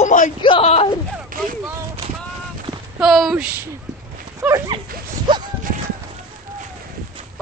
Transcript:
Oh my god! Oh shit. Oh shit.